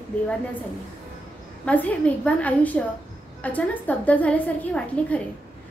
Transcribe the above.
देवाज्ञा झाली. माझे वेगवान आयुष्य अचानक स्तब्ध झाल्यासारखे वाटले खरे.